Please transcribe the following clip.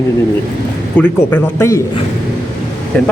นี่กูริโกเปโรตี้ เห็นปะ